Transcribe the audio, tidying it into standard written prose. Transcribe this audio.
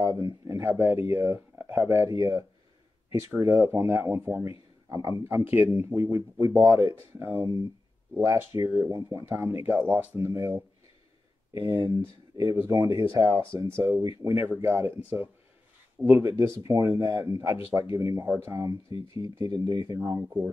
And how bad he screwed up on that one for me. I'm kidding. We bought it last year at one point in time, and it got lost in the mail, and it was going to his house, and so we never got it. And so a little bit disappointed in that, and I just like giving him a hard time. He didn't do anything wrong, of course.